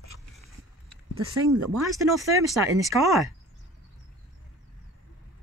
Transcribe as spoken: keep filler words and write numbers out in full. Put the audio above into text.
The thing that, why is there no thermostat in this car?